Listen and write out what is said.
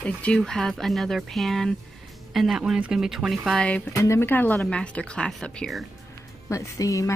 They do have another pan, and that one is going to be 25. And then we got a lot of Masterclass up here. Let's see,